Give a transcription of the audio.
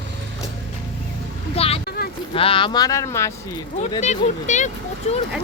হ্যাঁ, আমার আর মাসি। ঘুরতে ঘুরতে প্রচুর।